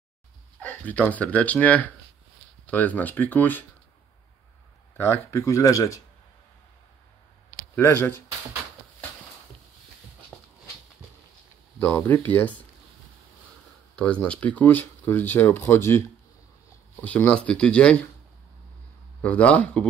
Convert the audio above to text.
Witam serdecznie. To jest nasz Pikuś. Tak, Pikuś, leżeć. Leżeć. Dobry pies. To jest nasz Pikuś, który dzisiaj obchodzi 18 tydzień. Prawda, Kubuś?